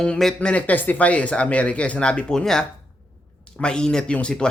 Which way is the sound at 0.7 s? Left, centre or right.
Left.